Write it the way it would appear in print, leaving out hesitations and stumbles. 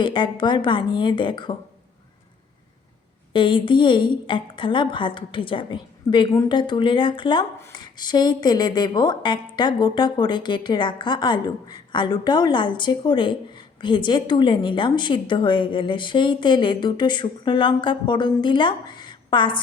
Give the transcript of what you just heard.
একবার বানিয়ে দেখো, এই দিয়েই এক থালা ভাত উঠে যাবে। বেগুনটা তুলে রাখলাম। সেই তেলে দেব একটা গোটা করে কেটে রাখা আলু। আলুটাও লালচে করে ভেজে তুলে নিলাম সিদ্ধ হয়ে গেলে। সেই তেলে দুটো শুকনো লঙ্কা ফোড়ন দিলাম, 5।